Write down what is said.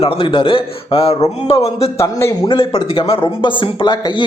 நடந்துக்கிட்டாரு. ரொம்ப வந்து தன்னை முன்னிலைப்படுத்திக்காம ரொம்ப சிம்பிளாக கையை